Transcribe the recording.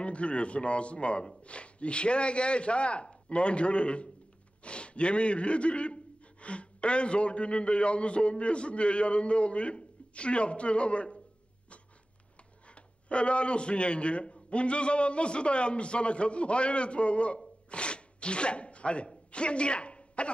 Kırıyorsun Asım abi. İşine gel sana. Nankör herif. Yemeyip yedireyim. En zor gününde yalnız olmayasın diye yanında olayım. Şu yaptığına bak. Helal olsun yenge. Bunca zaman nasıl dayanmış sana kadın? Hayret vallahi. Git lan hadi. Şimdi lan. Hadi.